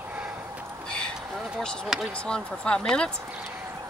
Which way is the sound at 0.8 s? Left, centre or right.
Centre.